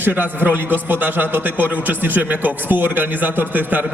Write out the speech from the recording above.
Raz w roli gospodarza, do tej pory uczestniczyłem jako współorganizator tych targów.